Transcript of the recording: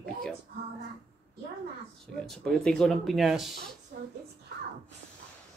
Pick up. So, yun. So, pagdating ko ng Pinas,